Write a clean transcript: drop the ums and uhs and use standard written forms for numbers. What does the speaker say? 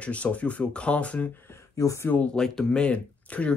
Yourself. You'll feel confident. You'll feel like the man because you're